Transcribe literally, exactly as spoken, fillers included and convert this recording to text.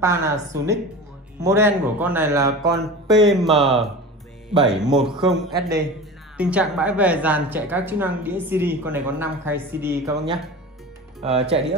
Panasonic. Model của con này là con P M bảy một không S D. Tình trạng bãi về dàn chạy các chức năng đĩa xê đê. Con này có năm khay xê đê các bác nhé. Ờ, chạy đĩa.